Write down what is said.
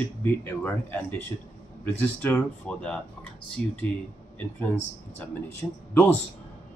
Should be aware and they should register for the CUET entrance examination. Those